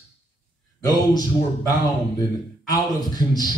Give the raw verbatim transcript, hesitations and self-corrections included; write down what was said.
Those who were bound and out of control.